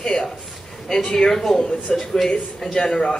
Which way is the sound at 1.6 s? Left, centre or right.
Left.